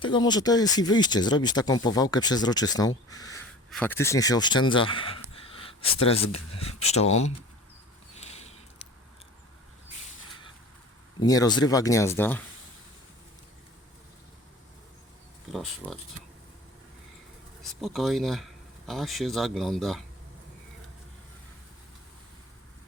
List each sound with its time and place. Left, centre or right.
0.0 s speech: centre
8.1 s a sound: centre
11.2 s speech: centre
15.5 s speech: centre
17.6 s speech: centre